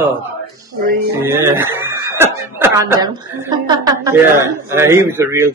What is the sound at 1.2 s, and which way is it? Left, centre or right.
A man's voice, centre.